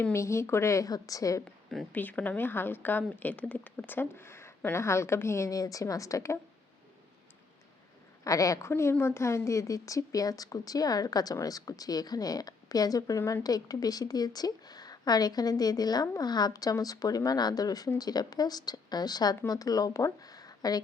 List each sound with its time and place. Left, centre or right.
0.1 s a woman's voice: left
1.9 s a woman's voice: centre; by 6.4 s left
8.2 s speech: left
8.7 s speech: left